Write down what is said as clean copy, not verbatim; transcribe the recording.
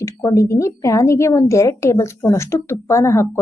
ಇಟ್ಕೊಂಡಿದ್ದೀನಿ. ಪ್ಯಾನಿಗೆ 1-2 table spoon ಅಷ್ಟು ತುಪ್ಪನ.